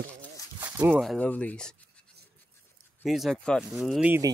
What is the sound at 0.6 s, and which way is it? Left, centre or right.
Speech, centre.